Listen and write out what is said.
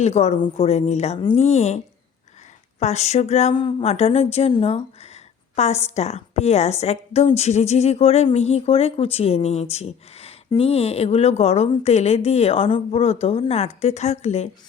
গরম করে নিলাম। নিয়ে 500 গ্রাম মাটনের জন্য 5টা পেঁয়াজ একদম ঝিরিঝিরি করে মিহি করে কুচিয়ে নিয়েছি। নিয়ে এগুলো গরম তেলে দিয়ে অনবরত নাড়তে থাকলে।